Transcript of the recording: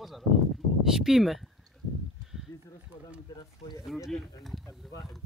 Śpimy. Więc rozkładamy teraz swoje M1, M2, M3.